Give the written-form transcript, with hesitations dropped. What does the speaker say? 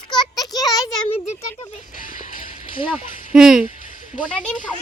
করতে কি হয়েছে? আমি দুটো। হুম। গোটা ডিম।